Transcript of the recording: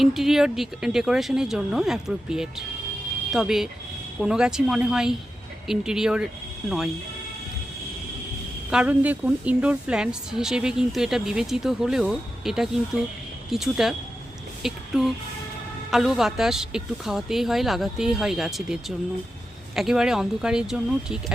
Interior ডেকোরেশনের জন্য appropriate. তবে কোনো গাছই মনে হয় ইন্টেরিয়র নয়, কারণ দেখুন ইনডোর প্ল্যান্টস হিসেবে কিন্তু এটা বিবেচিত হলেও এটা কিন্তু কিছুটা একটু আলো বাতাস একটু খাওয়াতেই হয়, লাগাতেই হয় গাছেদের জন্য। একেবারে অন্ধকারের জন্য ঠিক।